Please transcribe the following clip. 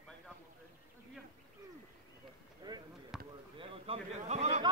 Sehr gut, komm, komm, komm.